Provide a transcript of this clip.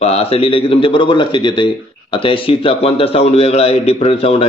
पहा, असं लिहिलं की तुमच्या बरोबर लक्षात येते. आता या सीचा कोणता साऊंड वेगळा आहे? डिफरंट साऊंड आहे.